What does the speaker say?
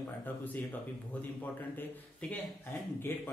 Point of view से ये topic बहुत इंपॉर्टेंट है, ठीक है। And gate.